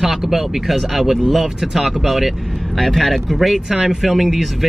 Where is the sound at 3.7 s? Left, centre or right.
Centre.